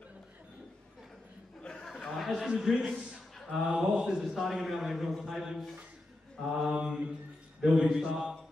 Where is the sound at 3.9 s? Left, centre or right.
Centre.